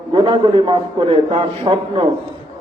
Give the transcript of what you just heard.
গুনাহগুলি মাফ করে তার স্বপ্ন।